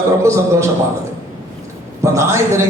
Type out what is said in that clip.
ரொம்ப சந்தோஷமானது. இப்போ நான் இதில்.